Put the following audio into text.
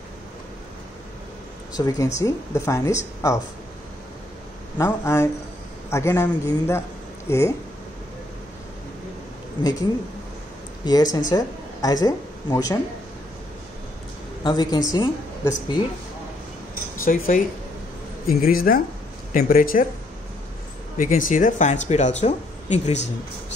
So we can see the fan is off. Now I am giving the A, making PIR sensor as a motion. Now we can see the speed. So if I increase the temperature, we can see the fan speed also increasing.